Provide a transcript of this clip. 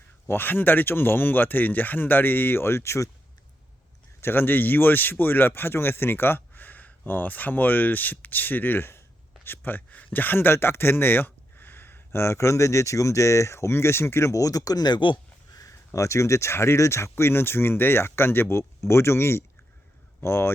한 달이 좀 넘은 것 같아요. 이제 한 달이 얼추, 제가 이제 2월 15일 날 파종했으니까 3월 17일, 18, 이제 한 달 딱 됐네요. 그런데 이제 지금 이제 옮겨 심기를 모두 끝내고 지금 이제 자리를 잡고 있는 중인데 약간 이제 모종이